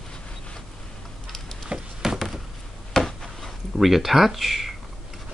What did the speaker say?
Reattach.